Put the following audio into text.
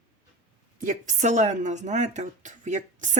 Як вселенна, знаєте, от як все.